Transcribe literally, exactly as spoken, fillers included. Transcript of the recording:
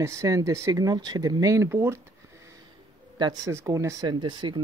Send the signal to the main board. That's is gonna send the signal.